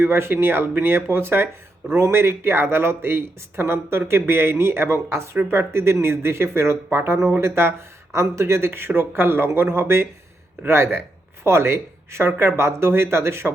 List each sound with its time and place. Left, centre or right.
0.0 s speech: right